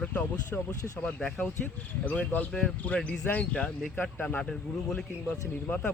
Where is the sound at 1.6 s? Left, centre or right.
Left.